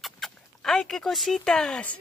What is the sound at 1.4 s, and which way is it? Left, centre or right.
Speech, centre.